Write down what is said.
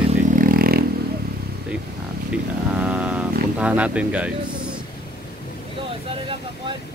City. Puntahan natin, guys.